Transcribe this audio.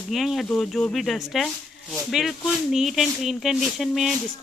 हैं या जो भी डस्ट है, बिल्कुल neat and clean condition में है। जिसको।